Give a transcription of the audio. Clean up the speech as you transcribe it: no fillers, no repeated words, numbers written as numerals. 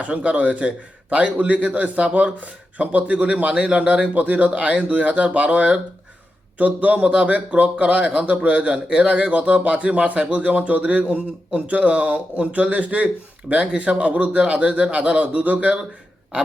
আশঙ্কা রয়েছে। তাই উল্লিখিত স্থাবর সম্পত্তিগুলি মানি লন্ডারিং প্রতিরোধ আইন 2012 এর 14 মোতাবেক ক্রোক করা একান্ত প্রয়োজন। এর আগে গত 5ই মার্চ সাইফুজ্জামান চৌধুরীর 39টি ব্যাংক হিসাব অবরুদ্ধের আদেশ দেন আদালত। দুদকের।